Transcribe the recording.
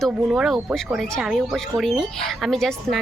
তো বুনুরা উপোস করেছে, আমি উপোস করিনি, আমি জাস্ট স্নান।